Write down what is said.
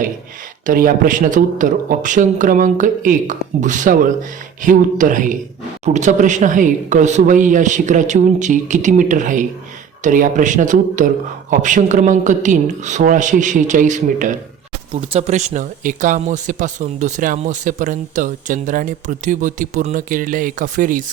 तर या प्रश्नाचं उत्तर ऑप्शन क्रमांक 1 भुसावळ हे उत्तर आहे. पुढचा प्रश्न आहे, कळसुबाई या शिखराची उंची किती मीटर आहे? तर या प्रश्नाचं उत्तर ऑप्शन क्रमांक 3 1646 मीटर. पुढचा प्रश्न, एका अमावस्येपासून दुसऱ्या अमावस्येपर्यंत चंद्राने पृथ्वीभोवती पूर्ण केलेल्या एका फेरीस.